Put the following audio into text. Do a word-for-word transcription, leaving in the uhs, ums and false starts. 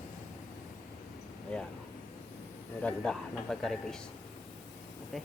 Ayan. Ang ganda ng pagka-reface. Okay.